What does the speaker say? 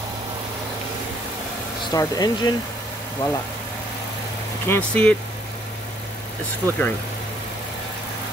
Start the engine, voila. If you can't see it, it's flickering.